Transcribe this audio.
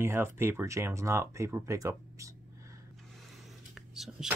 You have paper jams, not paper pickups. So I'm just